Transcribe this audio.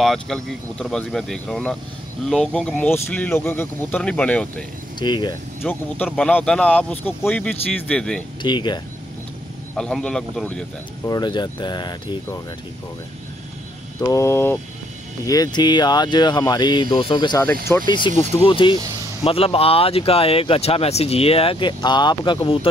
आजकल की कबूतरबाजी मैं देख रहा हूँ ना, लोगों के मोस्टली लोगों के कबूतर नहीं बने होते हैं। ठीक है। जो कबूतर बना होता है ना, आप उसको कोई भी चीज़ दे दें, ठीक है, अल्हम्दुलिल्लाह कबूतर उड़ जाता है। उड़ जाता है। ठीक हो गया, ठीक हो गया। तो ये थी आज हमारी दोस्तों के साथ एक छोटी सी गुफ्तगू थी। मतलब आज का एक अच्छा मैसेज ये है कि आपका कबूतर।